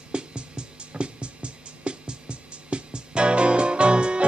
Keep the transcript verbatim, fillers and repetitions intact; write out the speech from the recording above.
(no speech)